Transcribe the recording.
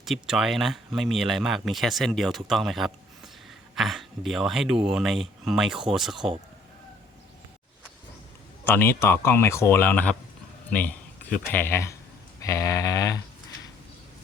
จิ๊บจอยนะ ไม่มีอะไรมากมีแค่เส้นเดียวถูกต้องไหมครับ อ่ะ เดี๋ยวให้ดูใน microscope ตอนนี้ต่อกล้องไมโครแล้วนะครับ นี่คือแผล